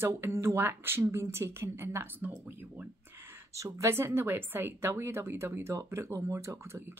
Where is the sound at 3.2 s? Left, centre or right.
Right.